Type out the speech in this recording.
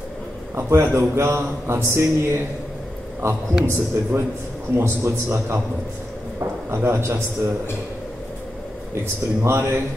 Apoi adăuga: Arsenie, acum să te văd cum o scoți la capăt. Avea această exprimare.